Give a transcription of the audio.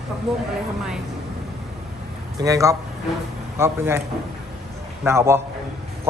ผักบุ้งอะไรทำไม เป็นไงก๊อฟ ก๊อฟเป็นไง หนาวบ่